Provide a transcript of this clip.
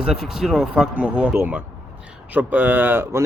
Зафіксував факт мого дома. Щоб вони.